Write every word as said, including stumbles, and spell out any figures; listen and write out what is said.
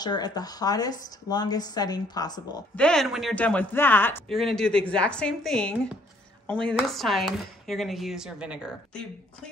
At the hottest, longest setting possible. Then when you're done with that, you're gonna do the exact same thing, only this time you're gonna use your vinegar. The clean